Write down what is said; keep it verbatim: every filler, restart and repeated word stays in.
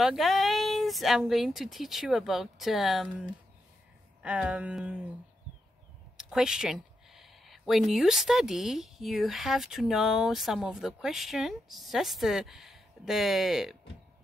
Hello guys, I'm going to teach you about um, um, question. When you study, you have to know some of the questions. That's the the.